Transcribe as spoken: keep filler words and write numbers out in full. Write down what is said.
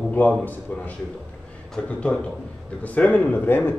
Uglavnom se ponašaju dobro. Dakle, to je to. Dakle, s vremena na vreme.